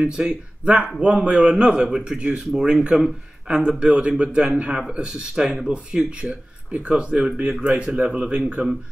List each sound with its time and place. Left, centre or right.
0.0 s a man's voice: centre